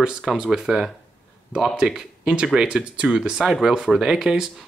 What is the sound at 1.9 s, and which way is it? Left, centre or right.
Speech, centre.